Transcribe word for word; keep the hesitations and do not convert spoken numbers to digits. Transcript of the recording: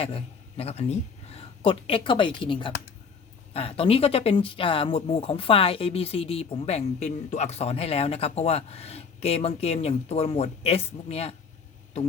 กเลยนะครับ อันนี้ กด X เข้าไปอีกทีหนึ่งครับ อ่าตรงนี้ก็จะเป็นอ่าหมวดหมู่ของไฟล์ A B C D ผมแบ่งเป็นตัวอักษรให้แล้วนะครับ เพราะว่าเกมบางเกมอย่างตัวหมวด S พวกเนี้ย ตรง